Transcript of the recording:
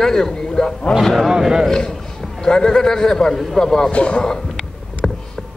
Nyanye kumuda. Kana ndakatarisa panhu ipapo apo.